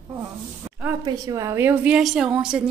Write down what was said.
Ó, pessoal, eu vi essa onça.